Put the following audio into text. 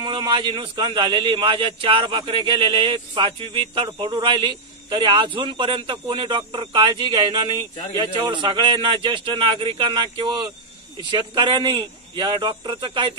मुळे माझी नुकसान झालेली. माझ्या 4 बकरे गेलेले, पाचवी बी तडफडू राहिली, तरी अजूनपर्यंत कोणी डॉक्टर काळजी घ्यायना नाही. याच्यावर सगळ्यांना, ज्येष्ठ नागरिकांना किंवा शेतकऱ्यांनी या डॉक्टरचं काय.